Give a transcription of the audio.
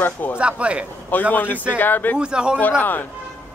Record. Stop playing. Oh, you want me to speak Arabic? Who's the holy record?